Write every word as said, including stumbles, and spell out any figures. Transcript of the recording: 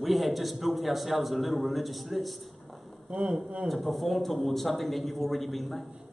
We had just built ourselves a little religious list Mm, mm. to perform towards something that you've already been made.